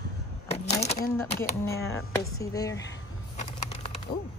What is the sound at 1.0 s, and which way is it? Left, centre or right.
Speech, centre.